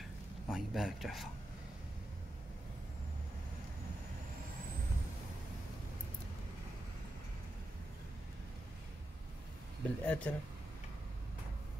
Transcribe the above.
الله يبارك تحفة. بال hêtre.